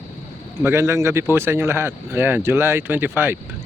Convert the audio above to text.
Magandang gabi po sa inyo lahat. Ayan, July 25.